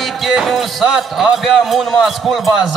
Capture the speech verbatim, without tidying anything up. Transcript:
Temi un sat, aveam un mascul bazat.